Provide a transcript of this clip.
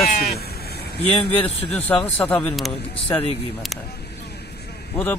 Südü. Yem verib südün sağır sata bilmir istədiyi qiymətə. Bu da.